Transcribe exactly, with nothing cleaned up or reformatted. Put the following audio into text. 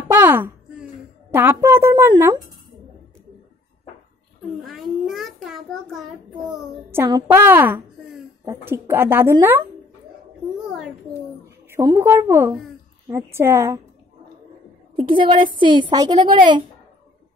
টাপা, টাপা তোর মার নাম? চাঁপা। তা ঠিক। আর দাদুর নাম? শম্ভু কর্প। আচ্ছা, তুই কিসে করে এসছিস? সাইকেলে করে?